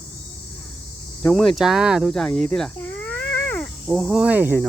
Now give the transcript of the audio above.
ยกมือจ้า ทุจ้าอย่างนี้ติล่ะ จ้า โอ้ย